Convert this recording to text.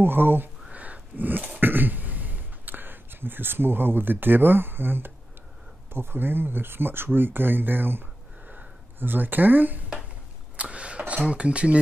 Hole. Just make a small hole with the dibber and pop them in with as much root going down as I can. So I'll continue.